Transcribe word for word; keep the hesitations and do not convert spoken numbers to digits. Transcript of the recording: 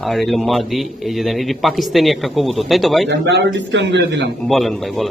আর এলো মাদি। এই যে দেন, এটি পাকিস্তানি একটা কবুতর, তাই তো ভাই? আরো ডিসকাউন্ট করে দিলাম। বলেন ভাই, বলেন।